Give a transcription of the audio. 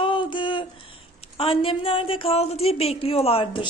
Kaldı? Annem nerede kaldı diye bekliyorlardır.